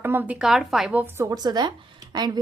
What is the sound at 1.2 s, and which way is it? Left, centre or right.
Speech, right.